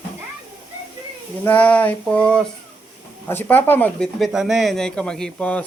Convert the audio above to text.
Sige na, hipos. Ah, si Papa magbitbit ane, niya ikaw maghipos.